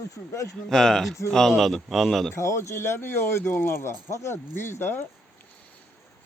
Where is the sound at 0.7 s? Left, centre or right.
Centre.